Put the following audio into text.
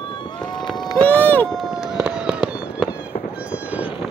Woo!